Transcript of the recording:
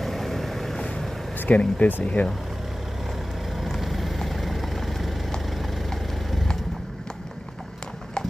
It's getting busy here.